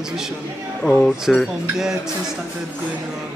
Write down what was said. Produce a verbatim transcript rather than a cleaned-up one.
Position. Okay. So from there, things started going wrong.